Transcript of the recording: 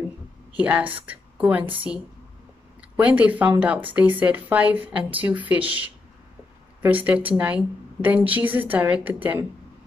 He asked. "Go and see." When they found out, they said, 5 and 2 fish. Verse 39. Then Jesus directed them.